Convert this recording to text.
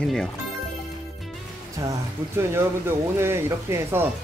했네요. 자, 무튼 여러분들 오늘 이렇게 해서